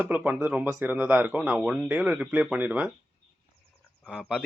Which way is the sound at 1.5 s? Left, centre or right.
Right.